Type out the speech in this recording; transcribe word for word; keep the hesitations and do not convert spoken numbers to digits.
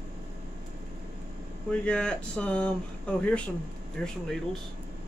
We got some, oh, here's some, here's some needles.